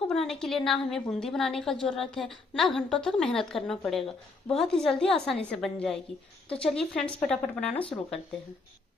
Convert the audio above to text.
बनाने के लिए ना हमें बूंदी बनाने का ज़रूरत है, ना घंटों तक मेहनत करना पड़ेगा, बहुत ही जल्दी आसानी से बन जाएगी। तो चलिए फ्रेंड्स, फटाफट बनाना शुरू करते हैं।